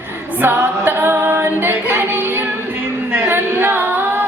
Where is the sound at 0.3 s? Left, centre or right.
Right.